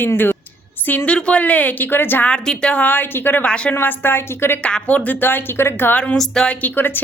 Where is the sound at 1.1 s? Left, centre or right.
Left.